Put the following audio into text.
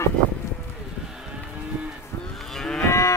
(no speech)